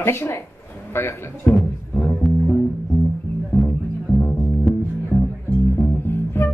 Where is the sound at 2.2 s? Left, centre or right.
Centre.